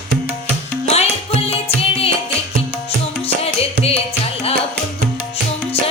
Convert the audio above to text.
মায়ের কোলে ছেড়ে দেখি সংসারেতে জ্বালা বন্ধু, সংসার।